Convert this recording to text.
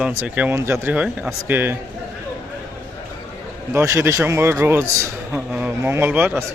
লঞ্চে কেমন যাত্রী হয়। আজকে 10ই ডিসেম্বর রোজ মঙ্গলবার। আজকে।